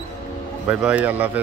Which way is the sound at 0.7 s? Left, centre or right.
Centre.